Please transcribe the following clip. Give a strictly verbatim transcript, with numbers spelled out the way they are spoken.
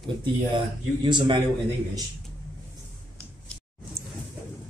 With the uh, user manual in English.